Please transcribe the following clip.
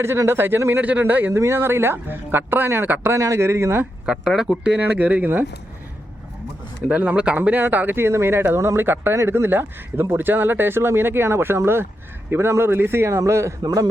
അടിച്ചിട്ടുണ്ട്, സൈച്ചേട്ടൻ മീൻ അടിച്ചിട്ടുണ്ട്. എന്ത് മീനാണെന്നറിയില്ല. കട്ട തന്നെയാണ് കയറിയിരിക്കുന്നത്. കട്ടയുടെ കുട്ടി തന്നെയാണ് കയറിയിരിക്കുന്നത്. എന്തായാലും നമ്മൾ കണമ്പിനെയാണ് ടാർഗറ്റ് ചെയ്യുന്നത് മെയിനായിട്ട്. അതുകൊണ്ട് നമ്മൾ ഈ കട്ടേനെ എടുക്കുന്നില്ല. ഇതും പൊടിച്ചാൽ നല്ല ടേസ്റ്റുള്ള മീനൊക്കെയാണ്. പക്ഷേ നമ്മൾ ഇവിടെ നമ്മൾ റിലീസ് ചെയ്യാണ്. നമ്മൾ നമ്മുടെ